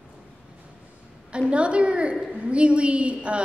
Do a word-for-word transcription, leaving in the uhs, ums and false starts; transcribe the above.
Another really uh,